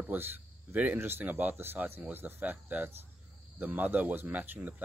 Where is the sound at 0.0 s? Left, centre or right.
Right.